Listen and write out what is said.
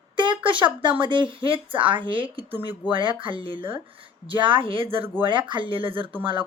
प्रत्येक शब्दामध्ये हेच आहे की तुम्ही गोळ्या खाल्लेलं जे आहे, जर गोळ्या खाल्लेलं जर तुम्हाला.